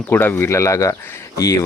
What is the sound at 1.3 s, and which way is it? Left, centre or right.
Speech, left.